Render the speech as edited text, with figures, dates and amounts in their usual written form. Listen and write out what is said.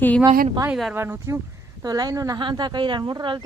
એમાં હે ને પાણી વારવાનું થયું તો લાઈનોના હાંધા કર્યા, મોટર હાલતી.